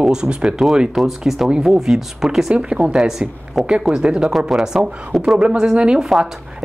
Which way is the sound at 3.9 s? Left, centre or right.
Centre.